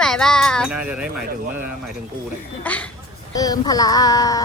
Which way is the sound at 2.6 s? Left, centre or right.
Centre.